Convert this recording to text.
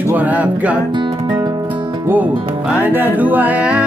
What I've got. Whoa, find out who I am.